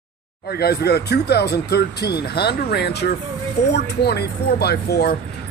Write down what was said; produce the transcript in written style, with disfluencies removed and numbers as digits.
All right, guys, we got a 2013 Honda Rancher 420 4x4.